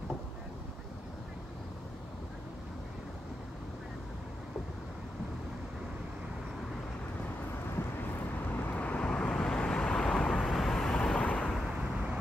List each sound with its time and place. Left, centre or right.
8.6 s vehicle: left
9.3 s vehicle: centre
10.4 s vehicle: centre
11.1 s vehicle: left